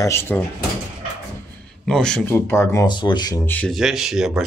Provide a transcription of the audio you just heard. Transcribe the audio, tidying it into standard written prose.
Что, ну, в общем, тут прогноз очень щадящий. Я